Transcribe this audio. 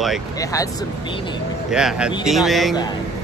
It had some theming. Yeah, it had theming.